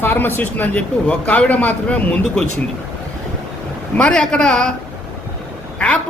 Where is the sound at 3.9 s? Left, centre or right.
Centre.